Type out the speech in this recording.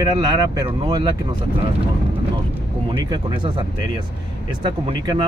Lara, pero no es la que nos comunica con esas arterias. Esta comunica nada.